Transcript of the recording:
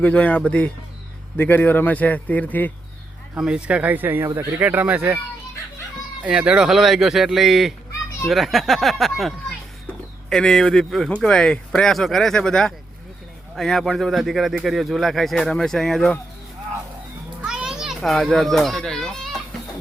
જો અહીંયા બધી દીકરીઓ રમે છે તીરથી, આમે હિંચકા ખાય છે. અહીંયા બધા ક્રિકેટ રમે છે. અહીંયા દડો હલવાઈ ગયો છે એટલે એ જરા એની બધી શું કહેવાય પ્રયાસો કરે છે બધા. અહીંયા પણ જો બધા દીકરા દીકરીઓ ઝૂલા ખાય છે, રમે છે. અહીંયા જો, હા, જો જો.